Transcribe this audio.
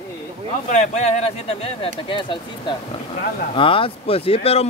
No, pero se puede hacer así también, hasta que haya salsita. Ah, pues sí, pero.